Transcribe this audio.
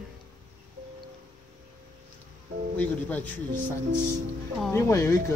我一个礼拜去3次。另外有一个。